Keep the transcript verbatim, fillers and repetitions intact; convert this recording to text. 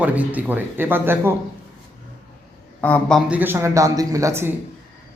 উপর ভিত্তি করে। এবার দেখো, বাম দিকের সঙ্গে ডান দিক মিলাচ্ছি।